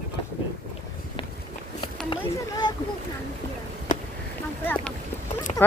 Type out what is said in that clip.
А мы еще новый круг нам сделаем. Мам, куда, пап?